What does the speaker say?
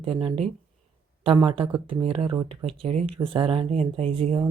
అంతేనండి, టమాటా కొత్తిమీర రోటి పచ్చడి. చూసారా అండి ఎంత ఈజీగా.